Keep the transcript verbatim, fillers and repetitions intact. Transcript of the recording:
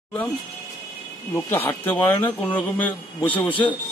লোকটা হাঁটতে পারে না, কোনো রকমে বসে বসে।